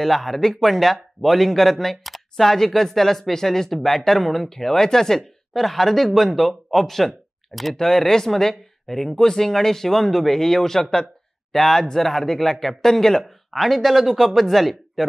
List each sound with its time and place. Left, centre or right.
0.0 s speech: centre
7.7 s speech: centre